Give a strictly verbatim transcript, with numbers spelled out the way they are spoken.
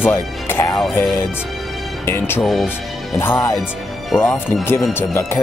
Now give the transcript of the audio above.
Like cow heads, entrails, and hides were often given to vaqueros.